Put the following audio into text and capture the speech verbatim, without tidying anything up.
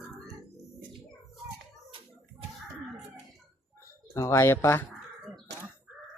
Oh, kaya pa?